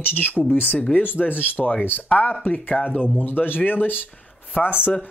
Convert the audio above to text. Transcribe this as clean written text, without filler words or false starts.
Descobrir os segredos das histórias aplicado ao mundo das vendas, faça